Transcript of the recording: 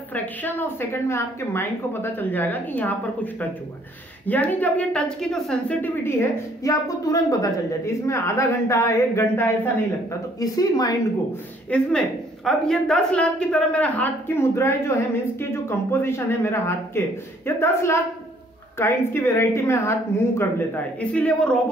Fraction of second में आपके mind को पता चल जाएगा कि यहाँ पर कुछ टच हुआ है। यानी जब ये टच की जो सेंसिटिविटी है ये आपको तुरंत पता चल जाती है, इसमें आधा घंटा एक घंटा ऐसा नहीं लगता। तो इसी माइंड को इसमें अब ये 10 लाख की तरह मेरे हाथ की मुद्राएं जो है, मीन्स के जो कंपोजिशन है मेरे हाथ के, ये 10 लाख काइंड्स की वेराइटी में हाथ मूव कर लेता है। इसीलिए वो रोबो।